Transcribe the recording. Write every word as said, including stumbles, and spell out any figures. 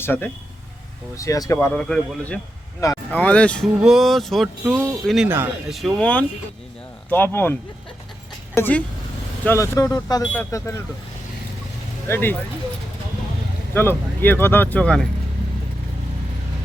সাথে। তো সে আজকে বারবার করে বলেছে না। আমাদের শুভ, ছোট্টু, ইনি না, এই সুমন, তপন। চলো চলো, ওঠো, তাড়াতাড়ি তাড়াতাড়ি ওঠো, রেডি, চলো গিয়ে কথা হচ্ছে ওখানে।